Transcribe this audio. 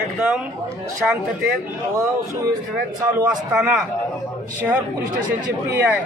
एकदम शांततेत व सुव्यवस्थेत चालू असताना शहर पोलीस स्टेशनचे PI.